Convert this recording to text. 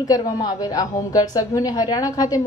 કરવામાં આવેલ. આ હોમગાર્ડ સભ્યોને હરિયાણા ખાતે.